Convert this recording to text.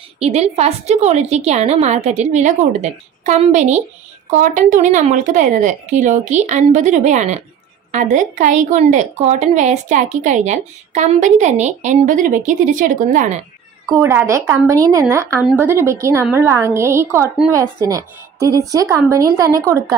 ഇതിൽ ഫസ്റ്റ് ക്വാളിറ്റിക്കാണ് മാർക്കറ്റിൽ വില കൂടുതൽ. കമ്പനി കോട്ടൺ തുണി നമ്മൾക്ക് തരുന്നത് കിലോയ്ക്ക് 50 രൂപയാണ്. അത് കൈകൊണ്ട് കോട്ടൺ വേസ്റ്റാക്കി കഴിഞ്ഞാൽ കമ്പനി തന്നെ 80 രൂപയ്ക്ക് തിരിച്ചെടുക്കുന്നതാണ്. കൂടാതെ കമ്പനിയിൽ നിന്ന് 50 രൂപയ്ക്ക് നമ്മൾ വാങ്ങിയ ഈ കോട്ടൺ വേസ്റ്റിന് തിരിച്ച് കമ്പനിയിൽ തന്നെ കൊടുക്കുക.